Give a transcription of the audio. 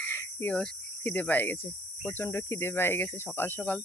কি খিদে পেয়ে গেছে, প্রচণ্ড খিদে পেয়ে গেছে সকাল সকাল।